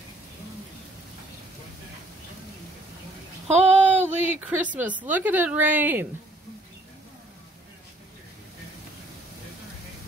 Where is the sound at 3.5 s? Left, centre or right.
Right.